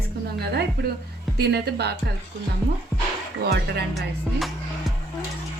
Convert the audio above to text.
వేసుకున్నాం కదా, ఇప్పుడు దీన్ని అయితే బాగా కలుపుకుందాము వాటర్ అండ్ రైస్ని.